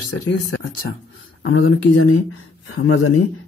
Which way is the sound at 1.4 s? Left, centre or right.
Left.